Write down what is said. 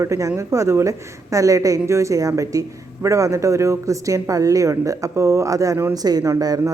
ഞങ്ങൾക്കും അതുപോലെ നല്ലതായിട്ട് എൻജോയ് ചെയ്യാൻ പറ്റി. ഇവിടെ വന്നിട്ട് ഒരു ക്രിസ്ത്യൻ പള്ളിയുണ്ട്. അപ്പോൾ അത് അനൗൺസ് ചെയ്യുന്നുണ്ടായിരുന്നു.